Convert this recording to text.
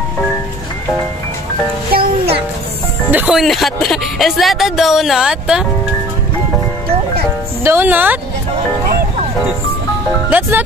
Donut. Donut. Is that a donut? Donut. Donut? That's not.